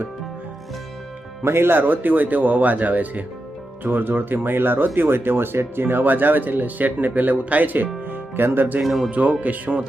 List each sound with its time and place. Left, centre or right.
1.5 s speech: right
1.8 s speech: right
3.8 s speech: right
8.1 s music: right
8.8 s speech: centre
9.0 s speech: right